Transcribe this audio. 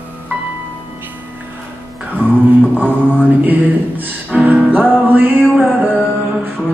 Come on, it's lovely weather for.